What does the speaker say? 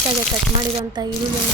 Cut ಮಾಡಿರೋಂಥ ಈರುಳ್ಳಿಯನ್ನು.